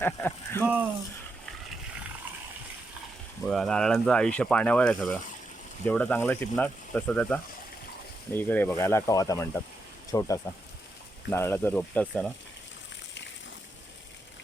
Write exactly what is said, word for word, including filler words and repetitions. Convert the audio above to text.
बघा, नारळांचं आयुष्य पाण्यावर आहे सगळं. जेवढं चांगलं चिपणार तसं त्याचा. आणि इकडे बघा, याला कवाता म्हणतात, छोटासा नारळाचं रोपटं असतं ना.